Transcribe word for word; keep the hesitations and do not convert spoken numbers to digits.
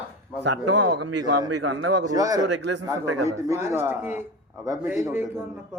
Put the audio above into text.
చట్టం ఒక మీకు మీకు అన్న ఒక రూల్స్ రెగ్యులేషన్స్ ఉంటాయి కదా. Meeting, web meeting ఉంటుంది.